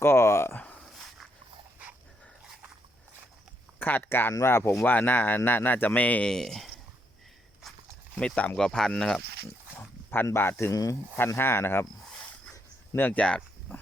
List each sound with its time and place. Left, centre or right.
0.0 s speech: left
0.5 s a sound: left
0.9 s dog: centre
3.8 s speech: left; by 6.7 s centre
7.6 s walk: centre
8.2 s speech: centre
10.2 s speech: left
10.7 s speech: left
11.3 s speech: left
13.0 s speech: centre